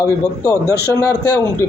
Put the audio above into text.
ભાવિ ભક્તો દર્શનાર્થે ઉમટી.